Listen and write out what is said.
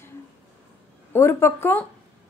ஒரு பக்கம்.